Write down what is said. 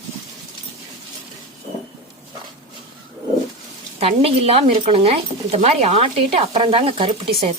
தண்ணி இல்லாமல் இருக்கணுங்க. இந்த மாதிரி ஆட்டிட்டு அப்புறம் தாங்க கருப்பட்டி.